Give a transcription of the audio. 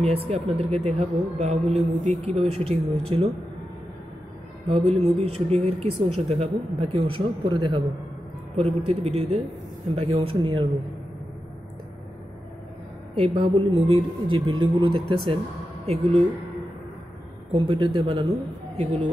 আমি আজকে আপনাদেরকে দেখাবো বাহুবলী মুভি কীভাবে শুটিং হয়েছিল। বাহুবলী মুভি শুটিংয়ের কিছু অংশ দেখাবো, বাকি অংশ পরে দেখাবো। পরবর্তীতে ভিডিওতে আমি বাকি অংশ নিয়ে আসবো। এই বাহুবলী মুভির যে বিল্ডিংগুলো দেখতেছেন, এগুলো কম্পিউটার দিয়ে বানানো, এগুলো।